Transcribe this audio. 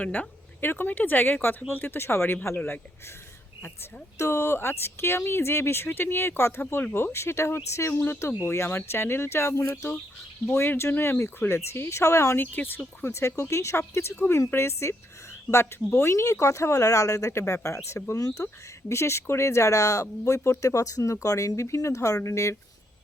না? এরকম একটা জায়গায় কথা বলতে তো সবারই ভালো লাগে। আচ্ছা, তো আজকে আমি যে বিষয়টা নিয়ে কথা বলবো সেটা হচ্ছে মূলত বই। আমার চ্যানেলটা মূলত বইয়ের জন্যই আমি খুলেছি। সবাই অনেক কিছু খুলছে, কুকিং সব কিছু খুব ইমপ্রেসিভ, বাট বই নিয়ে কথা বলার আলাদা একটা ব্যাপার আছে বলুন তো। বিশেষ করে যারা বই পড়তে পছন্দ করেন, বিভিন্ন ধরনের।